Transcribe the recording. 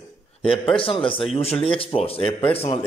A personal essay usually explores a personal